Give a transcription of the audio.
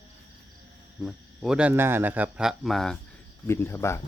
โอ้ด้านหน้านะครับ พระมาบิณฑบาต